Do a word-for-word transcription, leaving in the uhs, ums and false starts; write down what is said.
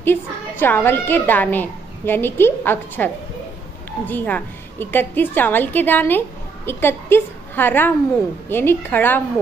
इकतीस चावल के दाने यानी कि अक्षत। जी हाँ, इकतीस चावल के दाने, इकतीस हरा मुँह यानी खड़ा मुँह।